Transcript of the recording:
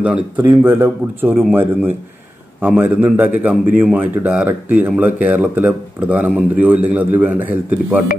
ഇതാണ് ഇത്രയും വില പിടിച്ച ഒരു മരുന്ന്, ആ മരുന്നുണ്ടാക്കിയ കമ്പനിയുമായിട്ട് ഡയറക്റ്റ് നമ്മളെ കേരളത്തിലെ പ്രധാനമന്ത്രിയോ ഇല്ലെങ്കിൽ അതിൽ വേണ്ട ഹെൽത്ത് ഡിപ്പാർട്ട്മെന്റ്.